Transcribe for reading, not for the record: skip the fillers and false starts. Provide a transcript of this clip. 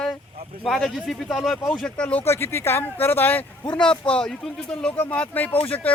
मागे JCB चालू आहे. पाहू शकता लोक किती काम करत आहे. पूर्ण इथून तिथून लोक मात नाही, पाहू शकता.